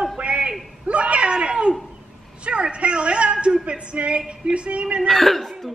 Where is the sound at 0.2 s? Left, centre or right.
Right.